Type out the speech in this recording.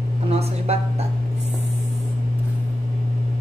As nossas batatas.